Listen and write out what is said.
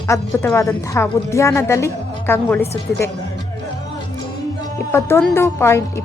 ಅದ್ಭುತವಾದಂತಹ ಉದ್ಯಾನದಲ್ಲಿ ಕಂಗೊಳಿಸುತ್ತಿದೆ. 21.